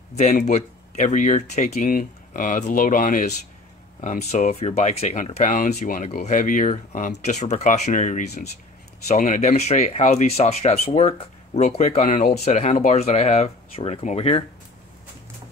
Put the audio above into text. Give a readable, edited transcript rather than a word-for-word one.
Than whatever you're taking the load on is. So if your bike's 800 pounds, you want to go heavier, just for precautionary reasons. So I'm going to demonstrate how these SoftStraps work real quick on an old set of handlebars that I have. So we're going to come over here.